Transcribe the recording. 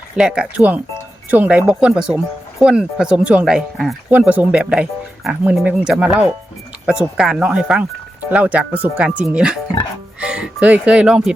และก็ช่วงใดบ่ควรผสม ควรผสมช่วงใดควรผสมแบบใด มื้อนี้แม่กุ้งจะมาเล่าประสบการณ์เนาะให้ฟัง เล่าจากประสบการณ์จริงนี่แหละ เคยลองผิด